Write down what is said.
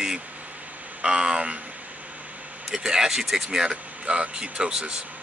If it actually takes me out of ketosis.